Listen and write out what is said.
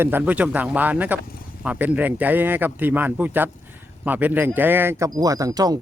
ท่านผู้ชมทางบ้านนะครับ มาเป็นแรงใจให้กับทีมงานผู้จัด มาเป็นแรงใจให้กับวัวทั้งช่อง